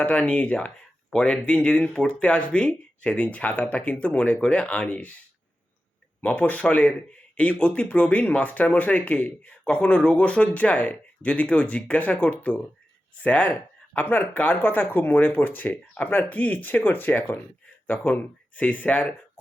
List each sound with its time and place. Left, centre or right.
0.0 s speech: left
6.2 s speech: left
8.3 s speech: left